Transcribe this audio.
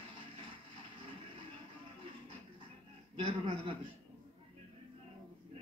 Δεν έπρεπε να την άφησω.